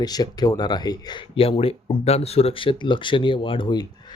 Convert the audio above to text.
शक्य होणार आहे. यामुळे उड्डाण सुरक्षेत लक्षणीय वाढ होईल.